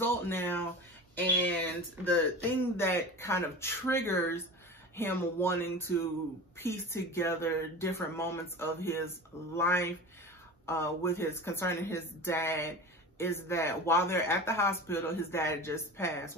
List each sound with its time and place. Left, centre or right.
0.0 s speech: centre